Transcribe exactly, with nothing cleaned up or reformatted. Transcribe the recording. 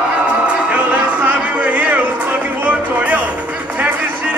Yo, last time we were here, it was fucking Warped Tour. Yo, pack this shit.